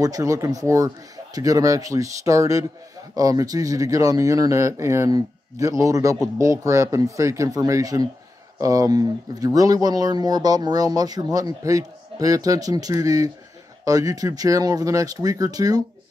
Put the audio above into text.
What you're looking for to get them actually started. It's easy to get on the internet and get loaded up with bullcrap and fake information. If you really want to learn more about morel mushroom hunting, pay attention to the YouTube channel over the next week or two.